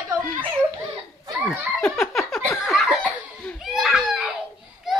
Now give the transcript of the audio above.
Go.